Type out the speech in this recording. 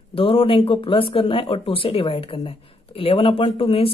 दोनों रैंक को प्लस करना है और 2 से डिवाइड करना है। तो 11/2 मीन्स।